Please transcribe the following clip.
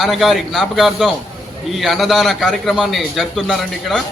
నాన్నగారి జ్ఞాపకార్థం ఈ అన్నదాన కార్యక్రమాన్ని జరుపుతున్నారండి ఇక్కడ.